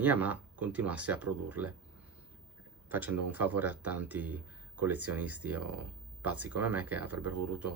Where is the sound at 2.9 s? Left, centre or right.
Centre.